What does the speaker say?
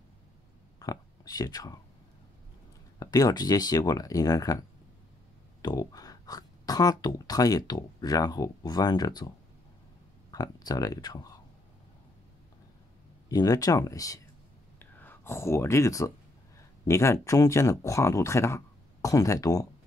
看写长，不要直接写过来，应该看抖，它抖，它也抖，然后弯着走。看，再来一个长号，应该这样来写。火这个字，你看中间的跨度太大，空太多。